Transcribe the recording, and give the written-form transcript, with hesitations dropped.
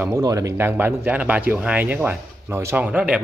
Và mẫu nồi là mình đang bán mức giá là 3,2 triệu nhé các bạn. Nồi son rất đẹp.